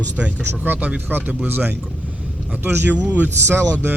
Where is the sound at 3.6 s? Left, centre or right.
Left.